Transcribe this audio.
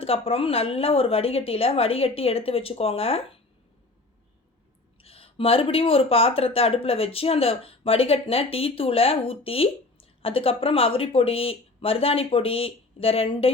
அதுக்கப்புறம் நல்லா ஒரு வடிகட்டியில் வடிகட்டி எடுத்து வச்சுக்கோங்க. மறுபடியும் ஒரு பாத்திரத்தை அடுப்பில் வச்சு அந்த வடிகட்டின டீ தூளை ஊற்றி, அதுக்கப்புறம் அவரி பொடி, மருதாணி பொடி இதை ரெண்டையும்.